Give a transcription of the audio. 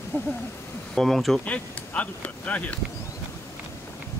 Ngomong, Cuk. Oke, aduktor, terakhir.